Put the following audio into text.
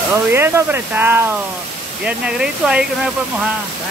Lloviendo apretado. Y el negrito ahí que no se puede mojar.